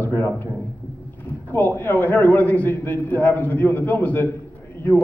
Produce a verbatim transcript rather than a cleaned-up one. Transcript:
Was a great opportunity. Well, you know, Harry, one of the things that, that happens with you in the film is that you